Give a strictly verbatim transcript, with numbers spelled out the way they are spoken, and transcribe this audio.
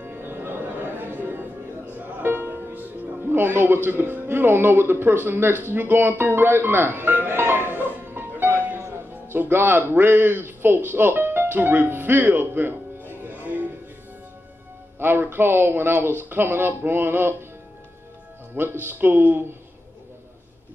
You don't know what you do. You don't know what the person next to you going through right now. So God raised folks up to reveal them. I recall when I was coming up, growing up, I went to school.